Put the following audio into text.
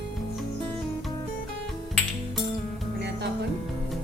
आणि आता आपण